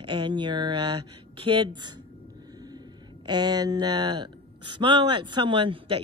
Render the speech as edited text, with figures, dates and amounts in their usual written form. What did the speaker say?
and your kids, and smile at someone that